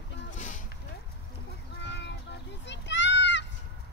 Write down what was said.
Wat is de kaart?